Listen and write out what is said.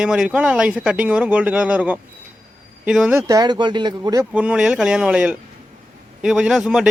மாதிரி இருக்கும். ஆனால் லைஸாக கட்டிங் வரும், கோல்டு கலரில் இருக்கும். இது வந்து தேர்டு குவாலிட்டியில் இருக்கக்கூடிய பொன் வளையல், கல்யாண வளையல். இது பார்த்தீங்கன்னா சும்மா.